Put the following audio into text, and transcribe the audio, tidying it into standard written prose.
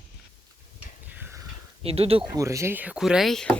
Іду до курей.